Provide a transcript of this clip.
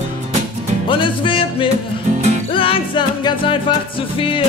Und es wird mir langsam ganz einfach zu viel.